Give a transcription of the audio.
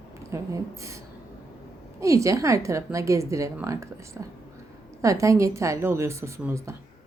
Evet. İyice her tarafına gezdirelim arkadaşlar. Zaten yeterli oluyor sosumuzda.